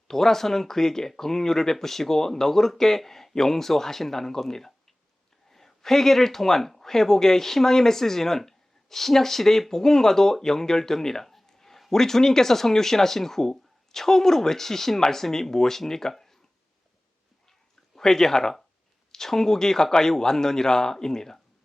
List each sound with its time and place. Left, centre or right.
0.1 s speech: centre
17.9 s speech: centre